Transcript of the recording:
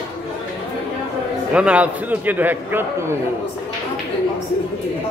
Canal Sinuquinha do Recanto.